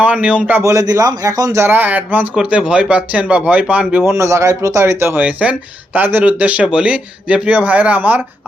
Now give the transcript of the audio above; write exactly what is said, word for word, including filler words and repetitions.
নেওয়ার নিয়মটা বলে দিলাম। এখন যারা অ্যাডভান্স করতে ভয় পাচ্ছেন বা ভয় পান, বিভিন্ন জায়গায় প্রতারিত হয়েছেন, তাদের উদ্দেশ্যে বলি যে প্রিয় ভাইরা আমার।